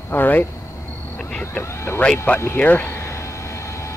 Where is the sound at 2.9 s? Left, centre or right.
Left.